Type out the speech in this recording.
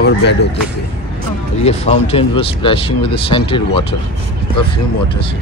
Bed होते थे और ये fountain was splashing with scented water, perfume water से।